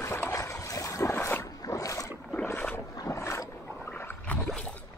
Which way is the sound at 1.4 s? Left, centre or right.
Left.